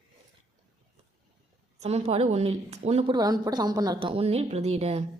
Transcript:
சமன்பாடு ஒன்றில், ஒன்று போட்டு ஒன்று போட்டு சமன்பாடு அர்த்தம். ஒன்றில் பிரதியிட.